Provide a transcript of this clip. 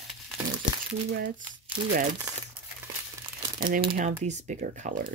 There's two reds, two reds. And then we have these bigger colors.